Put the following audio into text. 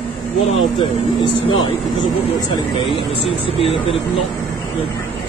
What I'll do is tonight, because of what you're telling me, and there seems to be a bit of not, you know,